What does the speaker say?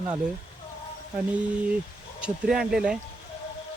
आलो आहे आणि छत्री आणलेलं आहे.